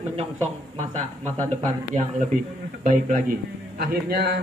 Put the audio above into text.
Menyongsong masa masa depan yang lebih baik lagi. Akhirnya.